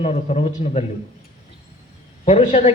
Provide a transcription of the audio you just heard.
ಸರ್ವಚನದಲ್ಲಿ ಪರುಷದ.